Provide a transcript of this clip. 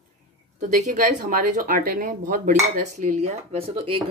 तो देखिए गाइस, हमारे जो आटे ने बहुत बढ़िया रेस्ट ले लिया है। वैसे तो 1